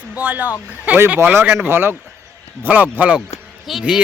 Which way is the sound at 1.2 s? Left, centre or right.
Right.